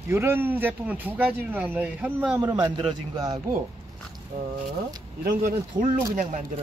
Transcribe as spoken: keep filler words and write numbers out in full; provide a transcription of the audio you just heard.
이런 제품은 두 가지로 나눠요. 현무암으로 만들어진 거하고 어, 이런 거는 돌로 그냥 만들어.